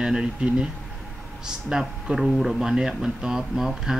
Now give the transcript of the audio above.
Repeat នេះស្ដាប់គ្រូរបស់អ្នកបន្ទាប់មកថា។